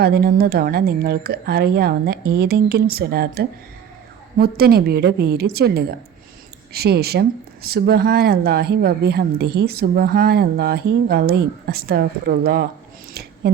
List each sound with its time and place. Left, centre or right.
0.0 s speech: right